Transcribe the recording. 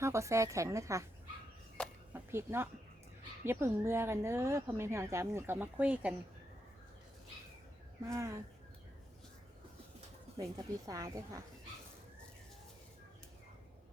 ข้าวก็แซ่แข็งนะคะ หมักพริกเนาะ อย่าเพิ่งเมื่อกันเด้อพ่อแม่พี่น้องจ๋ามื้อนี้ก็มาคุยกัน มา เบ่งกับพี่สาด้วยค่ะ